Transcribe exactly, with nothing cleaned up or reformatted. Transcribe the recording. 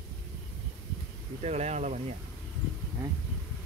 തീറ്റ കളയാനുള്ള പണിയാണ്. ഏ.